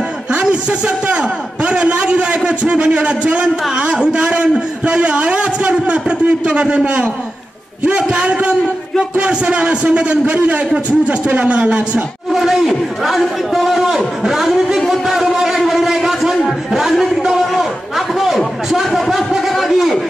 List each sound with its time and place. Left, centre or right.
0.4 s a man's voice: right
12.3 s a sound: centre
18.7 s a man's voice: centre